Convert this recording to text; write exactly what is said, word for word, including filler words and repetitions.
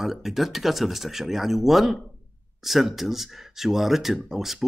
Identical surface structure، يعني one sentence سواء written أو spoken.